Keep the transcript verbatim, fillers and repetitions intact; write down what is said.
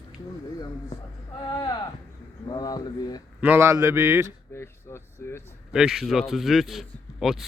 nol əlli bir nol əlli bir beş yüz otuz üç beş yüz otuz üç otuz.